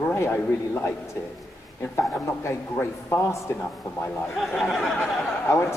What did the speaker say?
Grey, I really liked it. In fact, I'm not going grey fast enough for my liking. I went